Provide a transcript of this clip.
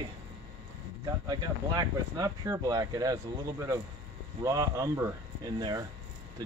I got black, but it's not pure black. It has a little bit of raw umber in there.